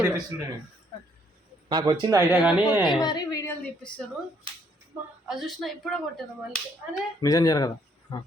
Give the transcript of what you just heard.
తెప్పిస్తుండే నేను. నాకు వచ్చింది ఐడియా కానీ. కొట్టి మరీ వీడియోలు తీపిస్తారు. అది చూసినా ఇప్పుడే కొట్టారు మళ్ళీ. అరే. నిజం చేయాలి కదా.